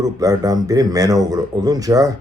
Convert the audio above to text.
Gruplardan biri Manowar olunca.